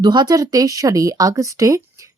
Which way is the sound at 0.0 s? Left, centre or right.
Right.